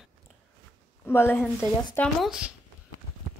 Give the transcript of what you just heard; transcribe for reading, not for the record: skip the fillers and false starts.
Vale, gente, ya estamos.